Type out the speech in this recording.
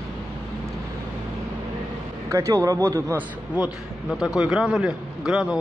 Котел работает у нас вот на такой грануле. Гранула